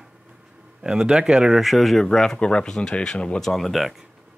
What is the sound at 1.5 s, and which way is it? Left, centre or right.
Speech, centre.